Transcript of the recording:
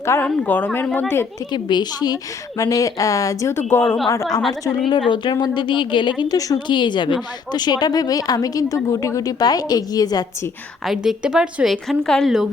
কারণ গরমের মধ্যে এর থেকে বেশি মানে যেহেতু গরম আর আমার চুলগুলো রোদ্রের মধ্যে দিয়ে গেলে কিন্তু শুকিয়ে যাবে, তো সেটা ভেবেই আমি কিন্তু গুটি গুটি পায়ে এগিয়ে যাচ্ছি। আর দেখতে পাচ্ছ এখানকার লোক।